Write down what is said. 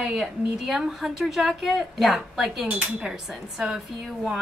Medium hunter jacket, Yeah. Like in comparison. So if you want